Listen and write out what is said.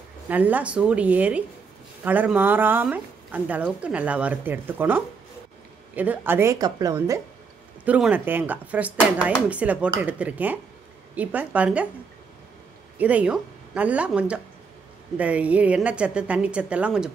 நல்லா சூடு ஏறி கலர் மாறாமல் அந்த அளவுக்கு நல்லா வறுத்து எடுத்துக்கணும். இது அதே கப்பில் வந்து துருவன தேங்காய், ஃப்ரெஷ் தேங்காயை மிக்சியில் போட்டு எடுத்திருக்கேன். இப்போ பாருங்கள், இதையும் நல்லா கொஞ்சம் இந்த எண்ணெய் சத்து தண்ணி சத்தெல்லாம் கொஞ்சம்.